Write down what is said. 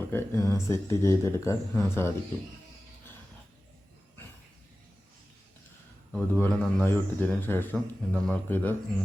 Set ചെയ്തെടുക്കാൻ സാധിക്കും. അപ്പോൾ ഇതുപോലെ നന്നായി ഒട്ടിച്ചതിന് ശേഷം നമ്മൾക്കിത്.